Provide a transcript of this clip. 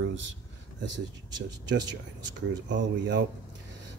This is just your idle screws all the way out.